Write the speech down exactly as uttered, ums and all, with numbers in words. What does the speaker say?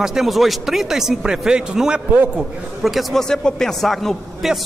Nós temos hoje trinta e cinco prefeitos, não é pouco, porque se você for pensar no